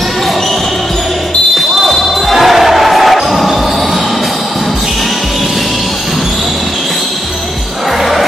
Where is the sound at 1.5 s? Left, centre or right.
Centre.